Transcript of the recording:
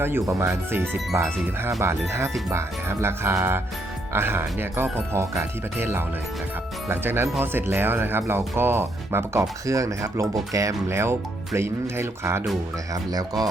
ก็อยู่ประมาณ 40 บาท 45 บาท หรือ 50 บาทนะครับ ราคาอาหารเนี่ยก็พอๆกับที่ประเทศเราเลยนะครับ หลังจากนั้นพอเสร็จแล้วนะครับ เราก็มาประกอบเครื่องนะครับ ลงโปรแกรมแล้วปริ้นให้ลูกค้าดูนะครับ แล้วก็